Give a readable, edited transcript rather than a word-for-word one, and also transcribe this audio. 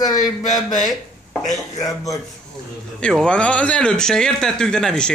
Jó van, az előbb se értettük, de nem is.